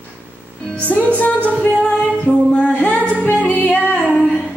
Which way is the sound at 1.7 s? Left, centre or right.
Centre.